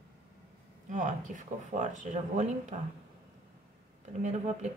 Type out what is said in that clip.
Ó, aqui ficou forte, já vou limpar. Primeiro eu vou aplicar.